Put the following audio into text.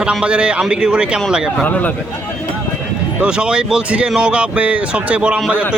আম বাজারে আম বিক্রি করে কেমন লাগে আপনার? ভালো লাগে। তো সবাই বলছি যে নওগাঁ সবচেয়ে বড় আম বাজার, তো।